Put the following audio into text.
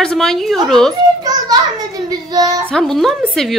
Her zaman yiyoruz. Hiç göndermedin bize. Sen bundan mı seviyorsun?